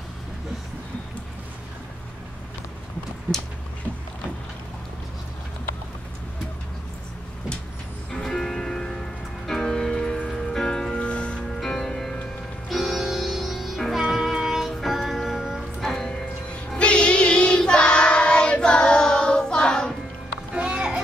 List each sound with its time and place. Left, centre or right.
8.1 s music: centre
11.6 s music: centre
12.6 s music: centre
16.7 s child singing: left
20.5 s music: centre